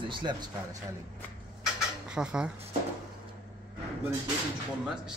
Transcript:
Ishlab chiqarish haligi. Ha. Birinchi, ikkinchi qo'l emas.